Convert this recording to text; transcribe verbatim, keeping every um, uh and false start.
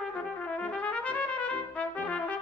(no speech)